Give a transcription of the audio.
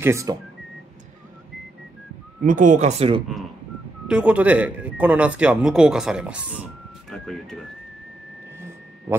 消すと。無効化する。ということで、この名付けは無効化されます。はい、これ言ってください。